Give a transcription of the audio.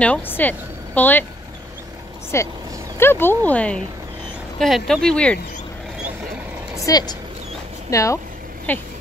No, sit. Bullet. Sit. Good boy. Go ahead. Don't be weird. Sit. No. Hey.